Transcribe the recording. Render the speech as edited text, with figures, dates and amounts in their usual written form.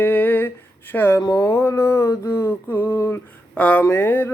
শ্যামল দুকুল আমের।